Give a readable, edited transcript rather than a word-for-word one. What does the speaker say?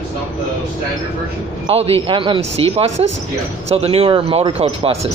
It's not the standard version. Oh, the MMC buses? Yeah. So the newer motorcoach buses.